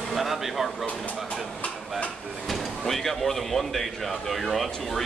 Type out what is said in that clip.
And I'd be heartbroken if I couldn't come back and do it again. Well, you got more than one day job, though. You're on tour.